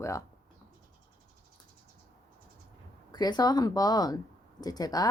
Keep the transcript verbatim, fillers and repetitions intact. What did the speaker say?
그래서 한번 이제 제가.